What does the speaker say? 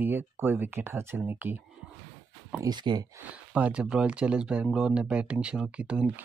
लिए कोई विकेट हासिल नहीं की। इसके बाद जब रॉयल चैलेंजर्स बेंगलोर ने बैटिंग शुरू की तो इनकी।